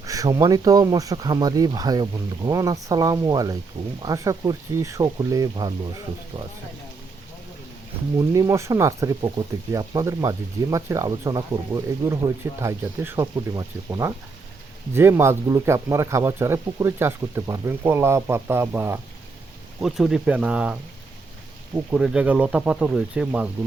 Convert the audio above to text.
সম্মানিত মৎস্য খামারি ভাই ও বন্ধুগণ, আসসালামু আলাইকুম। আশা করছি সকলে ভালো সুস্থ আছেন। মুন্নি মৎস্য নার্সারির পক্ষ থেকে আপনাদের মাঝে যে মাছের আলোচনা করব, এগুলো হয়েছে থাই জাতের সরপুঁটি মাছের পোনা। যে মাছগুলোকে আপনারা খাবার ছাড়াই পুকুরে চাষ করতে পারবেন। কলা পাতা বা কচুরি পেনা, পুকুরের জায়গায় লতা পাতা রয়েছে, মাছগুলো।